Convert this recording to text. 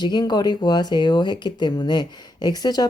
움직인 거리 구하세요 했기 때문에 x좌.